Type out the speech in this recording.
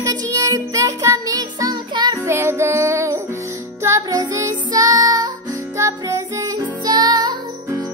Dinheiro e perca amigos, só não quero perder tua presença, tua presença.